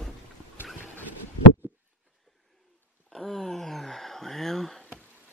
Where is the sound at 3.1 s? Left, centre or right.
Centre.